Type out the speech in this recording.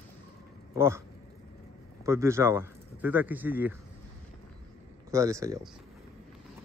О, побежала. Ты так и сиди. Куда лиса делась?